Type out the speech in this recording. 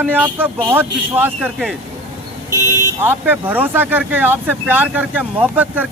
ने आपका बहुत विश्वास करके, आप पे भरोसा करके, आपसे प्यार करके, मोहब्बत करके।